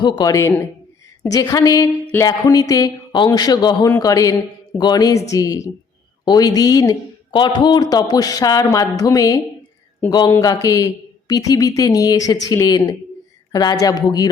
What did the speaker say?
করেন, যেখানে লেখনীতে অংশগ্রহণ করেন গণেশজি। ওই দিন কঠোর তপস্যার মাধ্যমে গঙ্গাকে পৃথিবীতে নিয়ে এসেছিলেন রাজা ভগীরথ।